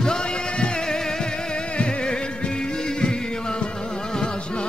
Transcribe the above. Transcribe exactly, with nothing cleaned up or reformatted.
Da je bila lažna.